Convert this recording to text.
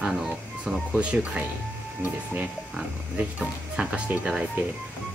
その講習会にですね、ぜひとも参加していただいて。